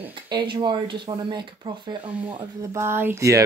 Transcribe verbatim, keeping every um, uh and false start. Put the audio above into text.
Ancient Warrior just want to make a profit on whatever they buy. Yeah.